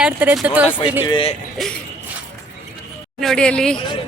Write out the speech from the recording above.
ಆಡ್ತಾರೆ ಅಂತ ತೋರಿಸ್ತೀನಿ ನೋಡಿ ಅಲ್ಲಿ.